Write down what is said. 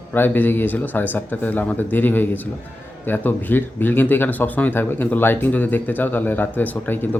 প্রায় বেজে গিয়েছিলো, 7:30টাতে আমাদের দেরি হয়ে গিয়েছিলো। তো এত ভিড় ভিড় কিন্তু এখানে সবসময় থাকবে, কিন্তু লাইটিং যদি দেখতে চাও তাহলে রাত্রে শোটাই কিন্তু।